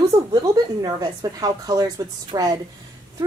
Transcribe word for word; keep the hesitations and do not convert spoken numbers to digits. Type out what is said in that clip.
I was a little bit nervous with how colors would spread through.